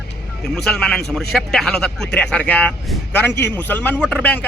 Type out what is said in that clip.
ते मुसलमानांसमोर शेपट्या हलवतात कुत्र्यासारख्या, कारण की मुसलमान वोटर बँक.